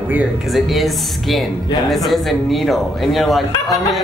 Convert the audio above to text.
Weird, because it is skin, and this is a needle, and you're like, I mean,